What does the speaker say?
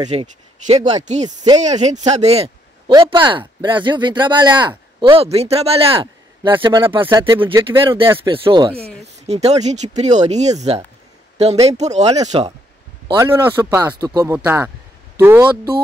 Gente, chego aqui sem a gente saber. Opa, Brasil, vim trabalhar. Ô, vim trabalhar. Na semana passada teve um dia que vieram 10 pessoas. Yes. Então a gente prioriza também por... Olha só, olha o nosso pasto como tá todo.